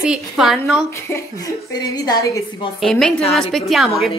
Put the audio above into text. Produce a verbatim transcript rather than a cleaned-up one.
Sì, fanno per evitare che si possa E mentre noi aspettiamo che